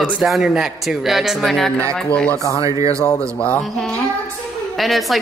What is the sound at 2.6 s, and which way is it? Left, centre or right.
Speech, right.